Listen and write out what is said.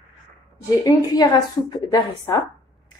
J'ai une cuillère à soupe d'harissa.